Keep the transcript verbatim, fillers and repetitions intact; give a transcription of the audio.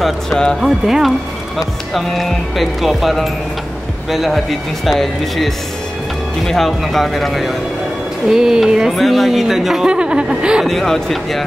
Shot siya. Oh, damn. Mas, ang peg ko parang Bella Hadid yung style, which is yung may hawak ng camera ngayon. Hey, that's me. Mamaya Makikita nyo ano yung outfit niya.